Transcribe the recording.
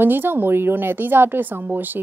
ဝန်ကြီးချုပ်မိုဒီတို့နဲ့ သီးခြားတွေ့ဆုံဖို့ရှိ